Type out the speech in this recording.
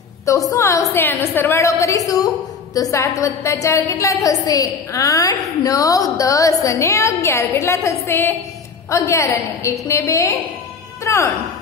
તો શું આવશે? આનો સરવાળો કરીશું તો 7 વત્તા 4 કેટલા થશે? 8, 9, 10 અને 11. કેટલા થશે? 11 અને 1 ને 2 3.